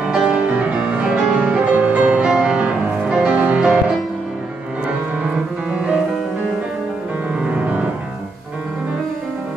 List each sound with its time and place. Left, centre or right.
0.1 s music: centre
5.2 s music: centre
7.3 s music: right